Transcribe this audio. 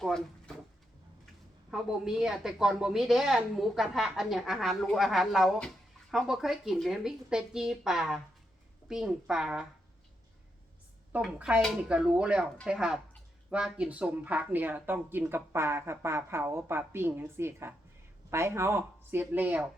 ก่อน เฮาบ่มีอะแต่ก่อนบ่มีเด้อันหมูกระทะอันอย่างอาหารหรูอาหารเหลาเฮาบ่เคยกินเลยมีแต่จี้ปลา ปิ้งปลา ต้มไข่นี่ก็รู้แล้วแต่หากว่ากินสมผักเนี่ยต้องกินกับปลาค่ะปลาเผาปลาปิ้งจังซี่ค่ะ ไปเฮาเสร็จแล้ว